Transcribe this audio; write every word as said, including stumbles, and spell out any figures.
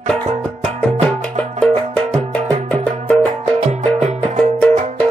(no speech)